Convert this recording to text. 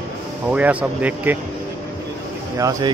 हो गया सब देख के। यहाँ से।